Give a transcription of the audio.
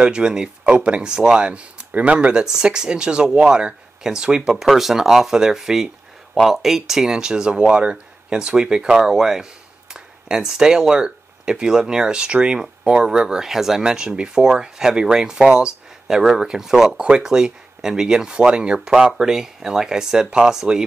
Showed you in the opening slide. Remember that 6 inches of water can sweep a person off of their feet, while 18 inches of water can sweep a car away. And stay alert if you live near a stream or a river. As I mentioned before, if heavy rain falls, that river can fill up quickly and begin flooding your property, and like I said, possibly